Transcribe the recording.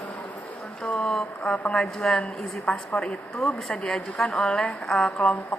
Untuk pengajuan Easy Paspor itu bisa diajukan oleh kelompok.